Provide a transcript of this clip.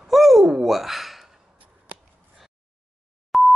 Woo!